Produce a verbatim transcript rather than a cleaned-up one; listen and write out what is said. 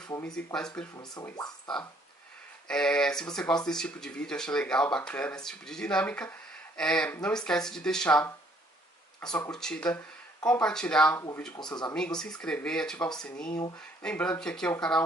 Perfumes e quais perfumes são esses, tá? É, se você gosta desse tipo de vídeo, acha legal, bacana esse tipo de dinâmica, é, não esquece de deixar a sua curtida, compartilhar o vídeo com seus amigos, se inscrever, ativar o sininho. Lembrando que aqui é o canal